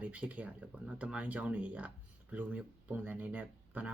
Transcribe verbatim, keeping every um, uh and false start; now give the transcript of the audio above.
တွေဖြစ်ခဲ့ရလဲပေါ့နော်သမိုင်းကြောင်းတွေကဘယ်လိုမျိုးပုံစံတွေနဲ့ပနာ။